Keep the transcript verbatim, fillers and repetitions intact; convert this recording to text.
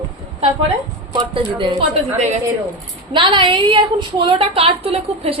তারপরে কর্তা জিতে গেছে। কত জিতে গেছে। না না, এই এখন ষোলোটা কার্ড তুলে খুব ফেসে।